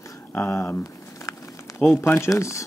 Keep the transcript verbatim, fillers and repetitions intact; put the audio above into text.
Um, hole punches.